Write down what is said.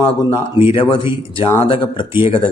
ആകുന്ന നിരവധി ജാതക പ്രത്യേകതകൾ.